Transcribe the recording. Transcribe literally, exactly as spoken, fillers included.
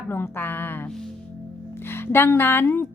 พลวงตา ดังนั้น